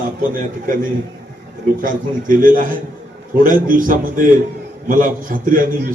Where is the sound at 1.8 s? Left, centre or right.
Right.